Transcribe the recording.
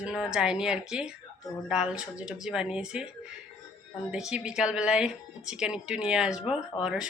জন্য যাইনি আর কি। তো ডাল সবজি টবজি বানিয়েছি। দেখি বিকালবেলায় চিকেন একটু নিয়ে আসবো। ওরও।